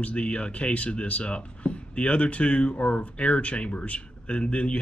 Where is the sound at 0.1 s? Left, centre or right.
Left.